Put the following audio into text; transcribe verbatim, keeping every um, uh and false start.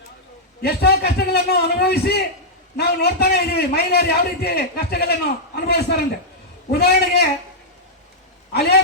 ಎಷ್ಟೋ ಕಷ್ಟಗಳನ್ನು ಅನುಭವಿಸಿ ನಾವು ನೋಡ್ತಾನೆ ಇದೀವಿ, ಮಹಿಳೆಯರು ಯಾವ ರೀತಿ ಕಷ್ಟಗಳನ್ನು ಅನುಭವಿಸ್ತಾರಂತೆ. ಉದಾಹರಣೆಗೆ ಹಳೆ.